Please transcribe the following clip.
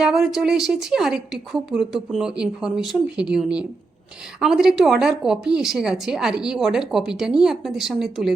আবারও চলে এসেছি আর একটি খুব গুরুত্বপূর্ণ ইনফরমেশন ভিডিও নিয়ে। আমাদের একটি অর্ডার কপি এসে গেছে, আর এই অর্ডার কপিটা নিয়ে আপনাদের সামনে তুলে